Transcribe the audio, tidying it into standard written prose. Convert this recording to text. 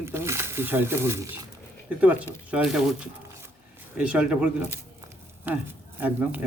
আমি এই সয়েলটা ভরে দিচ্ছি, দেখতে পাচ্ছ সয়েলটা ভরছি, এই সয়েলটা ভরে দিলাম। হ্যাঁ, একদম।